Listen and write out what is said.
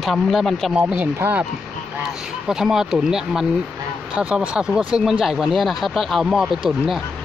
ทำแล้วมันจะมองไม่เห็นภาพ เพราะถ้าหม้อตุ๋นเนี่ยมันถ้าสมมติว่าซึ่งมันใหญ่กว่านี้นะครับแล้วเอาหม้อไปตุ๋นเนี่ย